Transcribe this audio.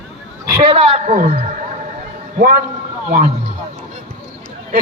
সেরা গোল, 1-1।